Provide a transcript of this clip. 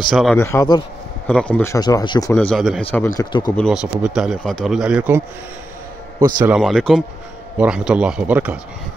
أنا حاضر، الرقم بالشاشة راح تشوفونه، زائد الحساب التيك توك وبالوصف وبالتعليقات أرد عليكم. والسلام عليكم ورحمة الله وبركاته.